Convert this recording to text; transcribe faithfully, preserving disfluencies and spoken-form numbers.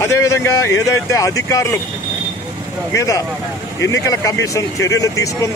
అదేవిధంగా ఏదైతే అధికారులు మీద ఎన్నికల కమిషన్ చర్యలు తీసుకుందో.